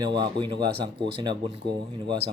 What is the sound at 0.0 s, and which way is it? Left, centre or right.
Speech, centre.